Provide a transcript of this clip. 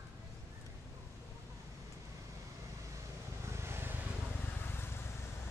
(no speech)